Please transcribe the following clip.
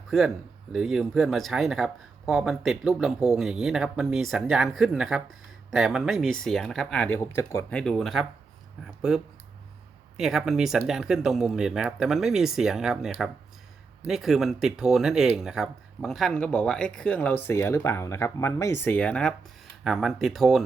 เพื่อนหรือยืมเพื่อนมาใช้นะครับ พอมันติดรูปลำโพงอย่างนี้นะครับ มันมีสัญญาณขึ้นนะครับ แต่มันไม่มีเสียงนะครับเดี๋ยวผมจะกดให้ดูนะครับ ปึ๊บ เนี่ยครับมันมีสัญญาณขึ้นตรงมุมเห็นไหมครับ แต่มันไม่มีเสียงครับเนี่ยครับ นี่คือมันติดโทนนั่นเองนะครับ บางท่านก็บอกว่าเอ๊ะเครื่องเราเสียหรือเปล่านะครับ มันไม่เสียนะครับมันติดโทน